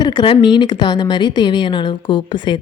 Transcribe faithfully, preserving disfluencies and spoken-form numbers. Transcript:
இருக்கிற மீனுக்கு தகுந்த மாதிரி தேவையான அளவுக்கு உப்பு சேர்த்து.